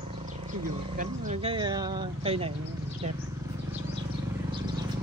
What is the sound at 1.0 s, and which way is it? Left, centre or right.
Speech, centre.